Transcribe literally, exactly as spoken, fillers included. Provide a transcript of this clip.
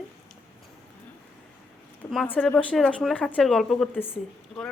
তো মাছের বসে রসমালাই খাচ্ছি আর গল্প করতেছি।